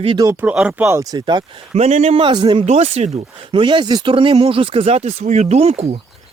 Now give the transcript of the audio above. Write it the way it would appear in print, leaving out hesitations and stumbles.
Відео про Арпал цей, так? У мене нема з ним досвіду, але я зі сторони можу сказати свою думку.